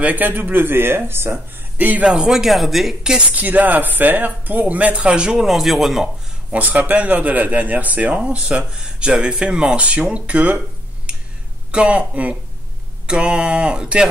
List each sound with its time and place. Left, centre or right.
0.0 s speech: right
1.8 s speech: right
2.0 s speech: centre
3.0 s speech: centre
3.3 s speech: right; by 5.5 s centre
5.5 s speech: centre
6.5 s speech: right; by 9.8 s centre
9.8 s a sound: right
11.7 s a sound: right
13.0 s a sound: centre